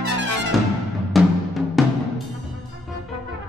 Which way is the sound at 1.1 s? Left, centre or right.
Centre.